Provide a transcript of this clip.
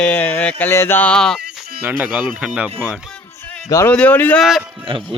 કલેજા. ઠંડા ગાલું, ઠંડા પણ. ગાળો દેવાની છે.